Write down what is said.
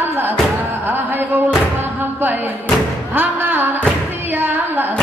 Ahaybow lama hambayn hanaan.